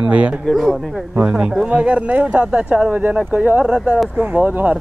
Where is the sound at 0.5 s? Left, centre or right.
Centre.